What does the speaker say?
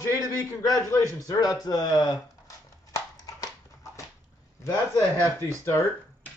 J to B, congratulations, sir. That's a hefty start.